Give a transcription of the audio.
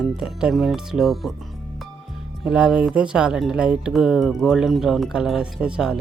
అంతే, 10 మినిట్స్ లోపు ఇలా వేగితే చాలండి. లైట్గా golden brown colour వస్తే చాలు.